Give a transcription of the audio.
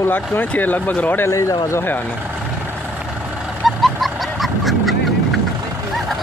લાગતું નથી, લગભગ રોડે લઈ જવા જોહે આને.